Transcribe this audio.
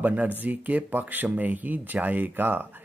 बनर्जी के पक्ष में ही जाएगा।